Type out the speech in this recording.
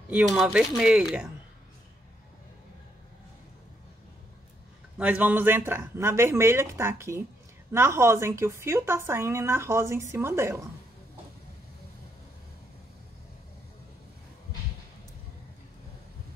E uma vermelha. Nós vamos entrar na vermelha que tá aqui, na rosa em que o fio tá saindo e na rosa em cima dela.